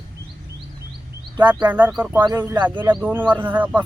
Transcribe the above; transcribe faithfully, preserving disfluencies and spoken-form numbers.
त्या पेंढारकर कॉलेजला गेल्या दोन वर्षापासून.